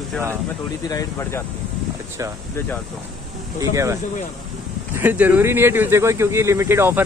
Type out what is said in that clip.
हाँ। इसमें थोड़ी सी राइड बढ़ जाती है। अच्छा इसलिए 400। ठीक है भाई। जरूरी नहीं है ट्यूसडे को, क्योंकि लिमिटेड ऑफर।